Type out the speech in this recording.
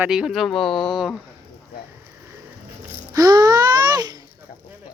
วัสดีคุณส้มโอ เฮ้ย